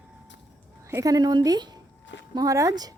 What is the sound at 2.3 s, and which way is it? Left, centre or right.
Speech, right.